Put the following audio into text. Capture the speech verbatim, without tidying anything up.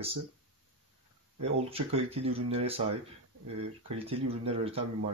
Ve oldukça kaliteli ürünlere sahip, e, kaliteli ürünler üreten bir marka.